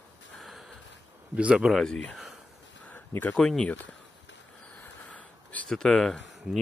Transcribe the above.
Безобразий никакой нет. То есть это не